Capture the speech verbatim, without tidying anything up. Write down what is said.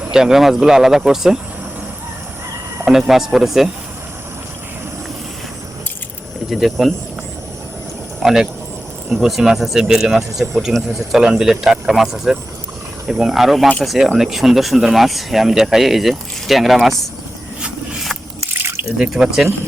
ট্যাংরা মাছগুলো আলাদা করছে, অনেক মাছ পড়েছে। এই যে দেখুন, অনেক গুচি মাছ আছে, বেলে মাছ আছে, পুঁটি মাছ আছে, চলন বিলের টাটকা মাছ আছে এবং আরও মাছ আছে, অনেক সুন্দর সুন্দর মাছ। হ্যাঁ, আমি দেখাই। এই যে ট্যাংরা মাছ দেখতে পাচ্ছেন।